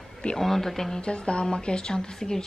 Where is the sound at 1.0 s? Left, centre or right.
Left.